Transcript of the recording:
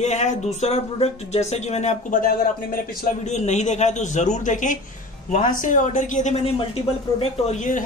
ये है दूसरा प्रोडक्ट। जैसे कि मैंने आपको बताया, अगर आपने मेरा पिछला वीडियो नहीं देखा है तो ज़रूर देखें, वहां से ऑर्डर किए थे मैंने मल्टीपल प्रोडक्ट और ये।